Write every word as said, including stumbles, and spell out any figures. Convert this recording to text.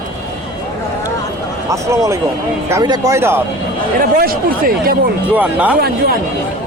আসসালামু আলাইকুম। গাভীটা কয় দাঁত? এটা বয়স পড়ছে কেবল। জোয়ান না? জোয়ান জোয়ান।